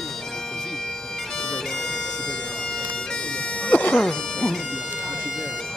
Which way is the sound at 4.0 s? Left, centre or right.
Centre.